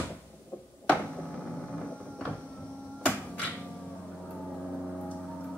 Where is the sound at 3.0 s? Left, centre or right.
Left.